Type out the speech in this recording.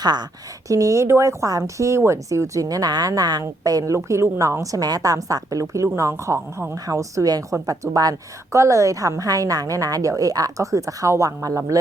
ค่ะ ทีนี้ด้วยความที่เหวินซิวจินเนี่ยนะนางเป็นลูกพี่ลูกน้องใช่ไหมตามศักดิ์เป็นลูกพี่ลูกน้องของฮองเฮาเซวียนคนปัจจุบัน ก็เลยทำให้นางเนี่ยนะ เดี๋ยวเอะอะก็คือจะเข้าวังมาลำเ